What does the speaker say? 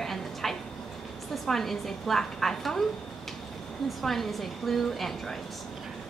And the type. So this one is a black iPhone. This one is a blue Android.